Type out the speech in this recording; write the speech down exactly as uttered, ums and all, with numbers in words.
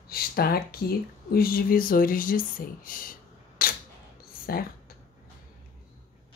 Está aqui os divisores de seis, certo?